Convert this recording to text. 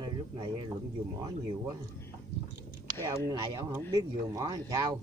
Lúc này lụm dừa mỏ nhiều quá. Cái ông này ông không biết dừa mỏ làm sao.